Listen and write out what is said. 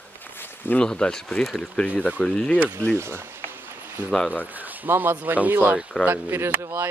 Немного дальше приехали, впереди такой лес длится. Не знаю, так. Мама звонила, так переживает.